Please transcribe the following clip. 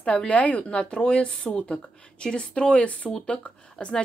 Оставляю на трое суток. Через трое суток, значит,